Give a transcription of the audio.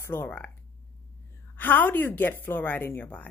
Fluoride. How do you get fluoride in your body?